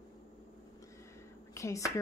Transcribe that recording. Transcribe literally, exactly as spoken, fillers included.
Okay, Spirit.